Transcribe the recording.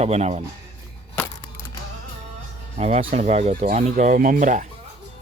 બનાવવાના. આ વાસણ ભાગ હતો, આની કહો મમરા.